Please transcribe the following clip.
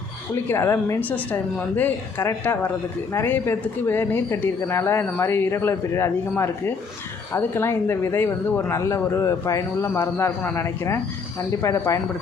குளிக்கிற, அதாவது menses time வந்து கரெக்டாக வர்றதுக்கு. நிறைய பேர்த்துக்கு நீர் கட்டியிருக்கனால இந்த மாதிரி இரகுலர் பீரியட் அதிகமாக இருக்குது. அதுக்கெல்லாம் இந்த விதை வந்து ஒரு நல்ல ஒரு பயனுள்ள மருந்தாக இருக்கும்னு நான் நினைக்கிறேன். கண்டிப்பாக இதை பயன்படுத்தி.